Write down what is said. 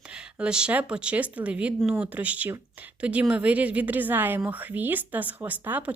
Лише почистили від нутрощів. Тоді ми відрізаємо хвіст та з хвоста.